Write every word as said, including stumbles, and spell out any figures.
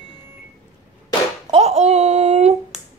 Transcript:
Oh oh.